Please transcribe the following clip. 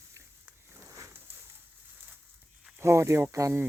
พ่อเดียวกัน